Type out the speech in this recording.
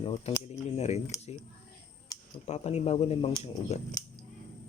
O tanggalin nyo na rin kasi magpapanibago namang siyang ugat.